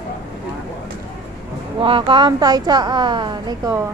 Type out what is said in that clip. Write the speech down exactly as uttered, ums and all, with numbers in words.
哇！咁大隻啊！呢個。